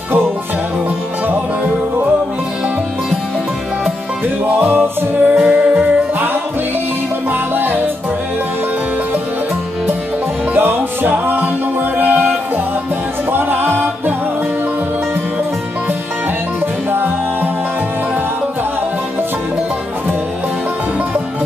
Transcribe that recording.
Cold shadows hover o'er me. To all sinners I plead with my last breath. Don't shun the word of God, that's what I've done. And tonight I'll die a sinner's death.